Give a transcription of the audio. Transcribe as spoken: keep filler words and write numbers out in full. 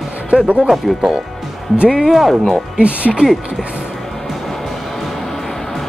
それはどこかというとジェイアールの一色駅です。